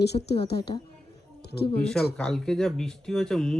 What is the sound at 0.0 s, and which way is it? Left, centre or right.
Speech, left.